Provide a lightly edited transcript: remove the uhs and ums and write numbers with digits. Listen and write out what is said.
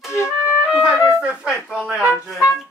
Tu fai questo effetto alle ance.